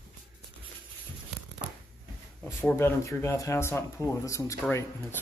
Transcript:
A 4-bedroom, 3-bath house out in Pooler. This one's great. It's